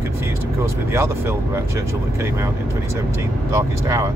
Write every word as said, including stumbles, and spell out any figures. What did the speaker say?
Confused, of course, with the other film about Churchill that came out in twenty seventeen, Darkest Hour.